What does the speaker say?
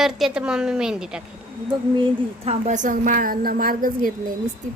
वरती आता मम्मी मेहंदी टाकेल. बघ मेहंदी थांबा संग मार्गच घेत नाही नुसती.